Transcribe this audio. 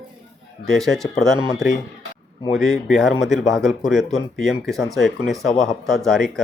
देशाचे प्रधानमंत्री मोदी बिहारमधील भागलपूर येथून PM किसानचा 19वा हप्ता जारी.